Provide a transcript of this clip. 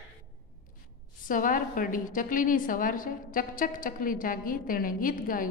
સવાર પડી. ચકલીની સવાર છે. ચકચક ચકલી જાગી, તેણે ગીત ગાયું.